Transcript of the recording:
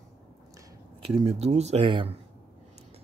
Aquele medusa, é.